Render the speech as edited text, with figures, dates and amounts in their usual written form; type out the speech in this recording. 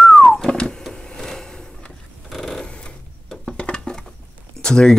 So there you